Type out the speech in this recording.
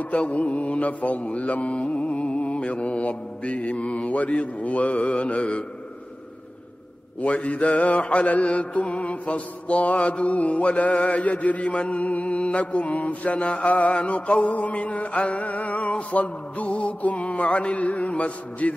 يبتغون فضلا من ربهم ورضوانا. وإذا حللتم فاصطادوا ولا يجرمنكم شنآن قوم أن صدوكم عن المسجد.